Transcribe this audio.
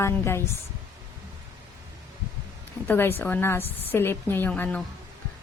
Guys. Ito guys, oh, na silip nyo yung ano.